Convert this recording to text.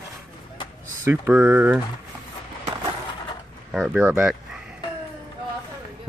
Super. All right, be right back.